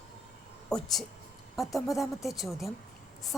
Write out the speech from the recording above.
ഒച്ച്. 19-ാമത്തെ ചോദ്യം.